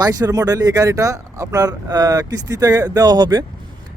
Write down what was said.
22-এর model. এই গাড়িটা আপনার কিস্তিতে দেওয়া হবে।